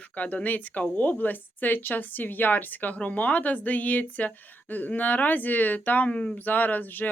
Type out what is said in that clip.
Донецька область, це Часів'ярська громада, здається. Наразі там зараз вже